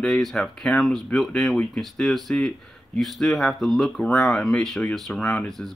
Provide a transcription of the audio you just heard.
Days have cameras built in where you can still see it. You still have to look around and make sure your surroundings is